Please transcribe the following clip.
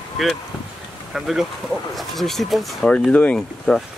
Good. Time to go. Oh, is there seatbelts? How are you doing, Josh?